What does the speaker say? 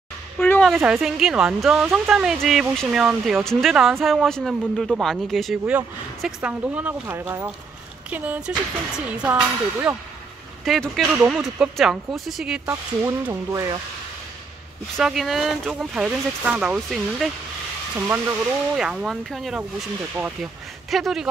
훌륭하게 잘생긴 완전 상자매지 보시면 돼요. 준재단 사용하시는 분들도 많이 계시고요. 색상도 환하고 밝아요. 키는 70cm 이상 되고요. 대 두께도 너무 두껍지 않고 쓰시기 딱 좋은 정도예요. 잎사귀는 조금 밝은 색상 나올 수 있는데 전반적으로 양호한 편이라고 보시면 될 것 같아요. 테두리가